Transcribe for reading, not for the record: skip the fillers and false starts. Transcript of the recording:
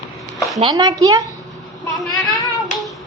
નાના ક્યાં?